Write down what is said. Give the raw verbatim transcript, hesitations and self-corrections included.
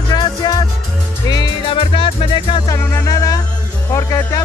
Gracias. Y la verdad me dejas anonadada porque te ha